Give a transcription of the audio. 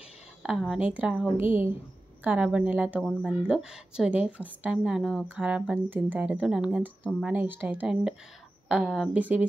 ನೇತ್ರ ಹೋಗಿ ಖಾರ ಬನ್ನೆಲ್ಲ ತೊಗೊಂಡು ಬಂದಳು. ಸೊ ಇದೇ ಫಸ್ಟ್ ಟೈಮ್ ನಾನು ಖಾರ ಬನ್ ತಿಂತಾ ಇರೋದು. ನನಗಂತೂ ತುಂಬಾ ಇಷ್ಟ ಆಯಿತು. ಆ್ಯಂಡ್ ಬಿಸಿ ಬಿಸಿ.